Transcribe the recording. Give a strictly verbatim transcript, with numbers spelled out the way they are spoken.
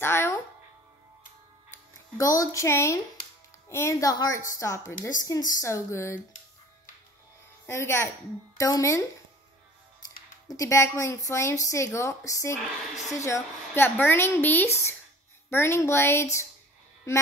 Style, Gold Chain, and the Heart Stopper. This skin's so good. And we got Doman with the backbling Flame Sigil, Sig, Sigil. We got Burning Beast, Burning Blades,